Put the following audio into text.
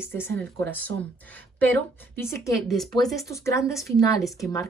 Tristeza en el corazón. Pero dice que después de estos grandes finales que marcan